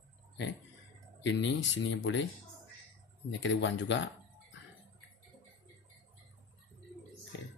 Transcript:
Okay. Ini sini boleh negative 1 juga. Okay.